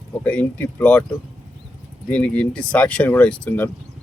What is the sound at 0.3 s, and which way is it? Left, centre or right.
Speech, centre.